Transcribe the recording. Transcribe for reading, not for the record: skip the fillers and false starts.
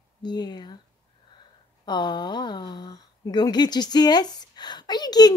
Yeah. Oh, you gonna get your CS? Are you getting